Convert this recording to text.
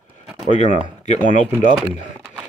We're gonna get one opened up and